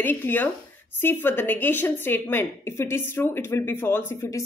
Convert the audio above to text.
Very clear. See, for the negation statement, if it is true, it will be false. If it is